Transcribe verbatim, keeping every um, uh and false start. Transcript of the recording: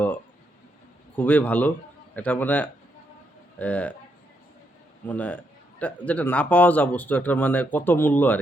খুবই ভালো। এটা মানে মানে এটা যেটা না পাওয়া যা বস্তু একটা মানে কত মূল্য আর।